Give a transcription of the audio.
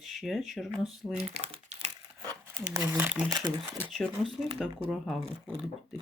Ще чорнослив. Ну, мабуть, більше чорнослив та курага виходить.